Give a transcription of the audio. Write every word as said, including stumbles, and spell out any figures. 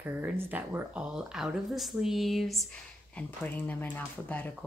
Records that were all out of the sleeves and putting them in alphabetical.